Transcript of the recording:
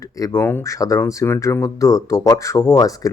এবং সাধারণ সিমেন্টের মধ্যে তফাৎ সহ আজকের।